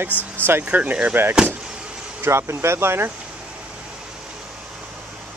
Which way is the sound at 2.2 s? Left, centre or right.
Right.